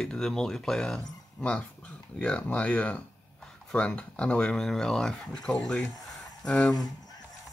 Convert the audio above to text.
The multiplayer, my friend. I know him in real life. He's called Lee.